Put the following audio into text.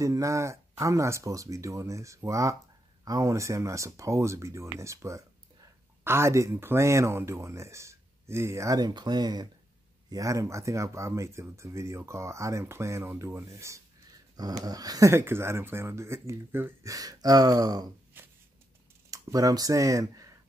I'm not supposed to be doing this. Well, I don't want to say I'm not supposed to be doing this, but I didn't plan on doing this. Yeah, I didn't plan. Yeah, I didn't. I think I make the video call. I didn't plan on doing this. Because I didn't plan on doing it. You feel me? But I'm saying